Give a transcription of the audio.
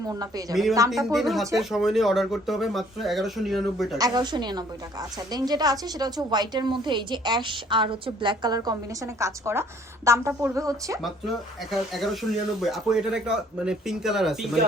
ওড়না পেয়ে যাবেন। দামটা মিনিমাম 3 দিন পড়বে হচ্ছে হাতে সময় নিয়ে অর্ডার করতে হবে, মাত্র 1199 টাকা। 1199 টাকা। আচ্ছা, দেন যেটা আছে সেটা হচ্ছে হোয়াইটের মধ্যে এই যে অ্যাশ আর হচ্ছে ব্ল্যাক কালার কম্বিনেশনে কাজ করা, দামটা পড়বে হচ্ছে মাত্র 1199। আপু, এটার একটা মানে পিঙ্ক কালার আছে, মানে।